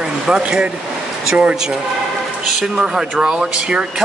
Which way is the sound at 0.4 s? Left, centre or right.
Right.